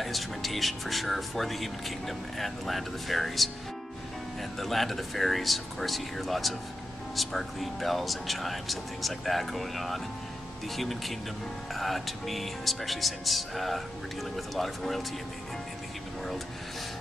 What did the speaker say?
Instrumentation for sure for the human kingdom and the land of the fairies. And the land of the fairies, of course, you hear lots of sparkly bells and chimes and things like that going on. The human kingdom, to me, especially since we're dealing with a lot of royalty in the human world,